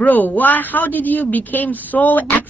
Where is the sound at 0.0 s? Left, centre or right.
Left.